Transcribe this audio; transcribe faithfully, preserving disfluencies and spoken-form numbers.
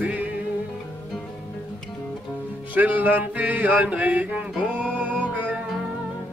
Schillernd wie ein Regenbogen.